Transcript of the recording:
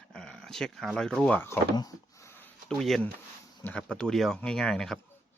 เช็คหารอยรั่วของ ตู้เย็น นะครับ ประตูเดียวง่ายๆนะครับ